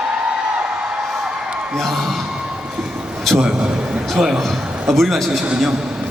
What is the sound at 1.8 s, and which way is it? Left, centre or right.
Speech, centre.